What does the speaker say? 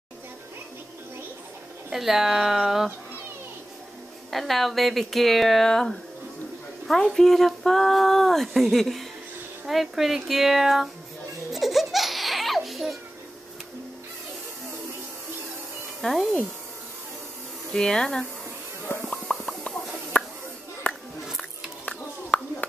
Hello. Hello, baby girl. Hi, beautiful. Hi, pretty girl. Hi, Gianna.